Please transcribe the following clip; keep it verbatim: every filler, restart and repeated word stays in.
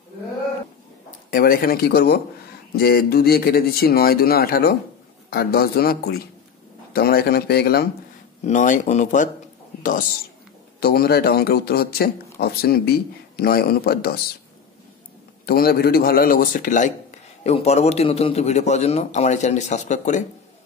এবার এখানে কি করব যে দু দিয়ে কেটে দিচ্ছি, নয় দুনা আঠারো আর দশ দুনা কুড়ি। তো আমরা এখানে পেয়ে গেলাম নয় অনুপাত দশ। তো বন্ধুরা, এটা অঙ্কের উত্তর হচ্ছে অপশন বি, নয় অনুপাত দশ। তো বন্ধুরা, ভিডিওটি ভালো লাগলে অবশ্যই একটি লাইক এবং পরবর্তী নতুন নতুন ভিডিও পাওয়ার জন্য আমার এই চ্যানেলটি সাবস্ক্রাইব করে।